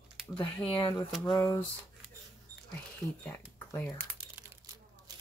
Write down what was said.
The hand with the rose. I hate that glare.